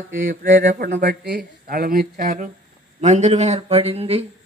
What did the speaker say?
ఈ ప్రేరేపణ బట్టి స్థలం ఇచ్చారు, మందిరం ఏర్పడింది.